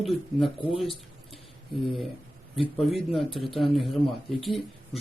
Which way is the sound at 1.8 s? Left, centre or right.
Centre.